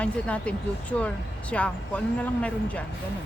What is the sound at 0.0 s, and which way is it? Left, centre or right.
Speech, centre.